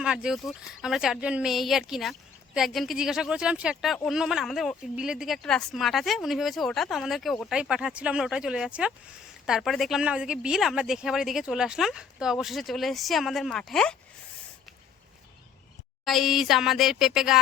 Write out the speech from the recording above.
আর যেহেতু আমরা চারজন মেয়েই আর কি না, তো একজনকে জিজ্ঞাসা করেছিলাম, সে একটা অন্য মানে আমাদের বিলের দিকে একটা মাঠ আছে, উনি ভেবেছে ওটা, তো আমাদেরকে ওটাই পাঠাচ্ছিল, আমরা ওটাই চলে যাচ্ছিলাম। তারপরে দেখলাম না ওইদিকে বিল, আমরা দেখে আবার এদিকে চলে আসলাম। তো অবশেষে চলে এসেছি আমাদের মাঠে। গাইস, আমাদের পেঁপে গাছ।